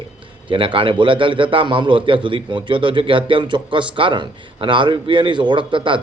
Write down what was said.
જેના કારણે બોલાચાલી થતાં મામલો હત્યા સુધી પહોંચ્યો હતો. જોકે હત્યાનું ચોક્કસ કારણ અને આરોપીઓની ઓળખ થતાં.